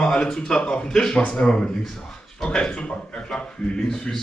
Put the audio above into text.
Alle Zutaten auf den Tisch. Ich mach's einmal mit links auch. Okay, super, ja klar. Für die Linksfüße.